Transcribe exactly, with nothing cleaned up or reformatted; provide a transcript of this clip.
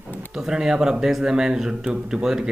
तो फ्रेंड यहाँ पर आप देख सकते हैं मैंने जो डिपॉजिट।